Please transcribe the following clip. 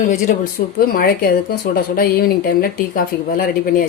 Vegetable soup மழைக்கு அதுக்கும் சுட சுட ஈவினிங் டைமில் டீ காஃபிக்கு பதிலாக ரெடி பண்ணி.